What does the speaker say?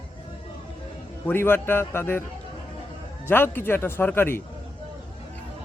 পরিবারটা তাদের যা হোক কিছু একটা সরকারি।